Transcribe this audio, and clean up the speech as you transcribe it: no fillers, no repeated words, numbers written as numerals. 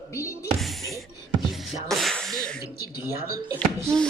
Bilindiği gibi biz canlılar ne yazık ki dünyanın ekolojik